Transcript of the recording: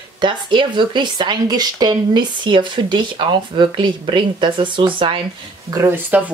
Dass er wirklich sein Geständnis hier für dich auch wirklich bringt. Das ist so sein größter Wunsch.